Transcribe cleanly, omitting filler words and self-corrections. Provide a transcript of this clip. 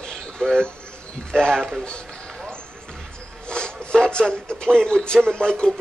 But it happens. Thoughts on playing with Tim and Michael?